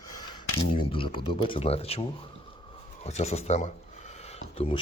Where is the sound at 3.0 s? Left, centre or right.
Left.